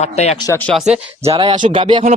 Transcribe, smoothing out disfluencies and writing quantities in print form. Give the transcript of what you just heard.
হাটটাই 100 100 আছে, যারাই আসুক গাবি এখনো।